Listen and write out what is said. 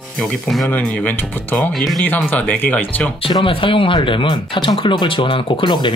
여기 보면은 이 왼쪽부터 1, 2, 3, 4 4개가 있죠. 실험에 사용할 램은 4000 clock을 지원하는 고clock 램.